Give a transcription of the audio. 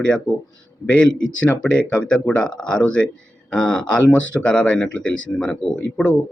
సిసోడియాకు bail ఇచ్చినప్పుడే కవితకు కూడా ఆ రోజే ఆల్మోస్ట్ ఖరారైనట్లు తెలిసింది మనకు. ఇప్పుడు.